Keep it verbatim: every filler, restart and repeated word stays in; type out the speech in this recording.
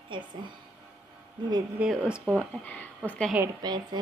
ऐसे धीरे धीरे उसको उसका हेड पे ऐसे।